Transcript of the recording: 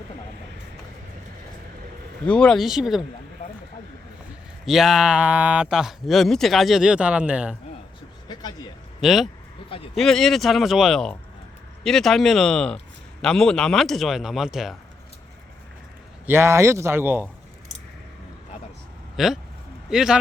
나간다. 6월 20일 되면. 양도 다른 거 빨리. 이야, 따, 여기 밑에까지도 여기 달았네. 100가지에. 예? 100가지. 이거 이래 자르면 좋아요. 이래 달면은 남한테 좋아요, 남한테. 야, 얘도 달고. 다 달았어. 예? 이래 달.